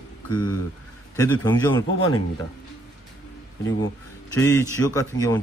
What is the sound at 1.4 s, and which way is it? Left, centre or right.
Speech, centre.